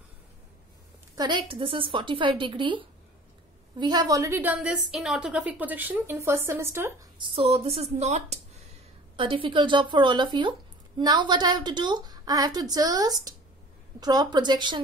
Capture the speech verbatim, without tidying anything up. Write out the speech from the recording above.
Correct, this is forty-five degree. We have already done this in orthographic projection in first semester, so this is not a difficult job for all of you. Now what I have to do, I have to just draw projection.